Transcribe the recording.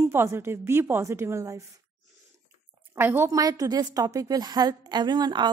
Positive, be positive in life. I hope my today's topic will help everyone out.